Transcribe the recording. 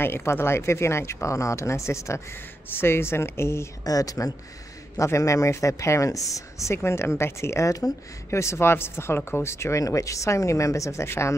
By the late Vivian H. Barnard and her sister Susan E. Erdman. Love in memory of their parents Sigmund and Betty Erdman, who were survivors of the Holocaust, during which so many members of their family.